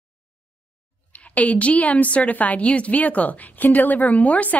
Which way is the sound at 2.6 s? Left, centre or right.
Left.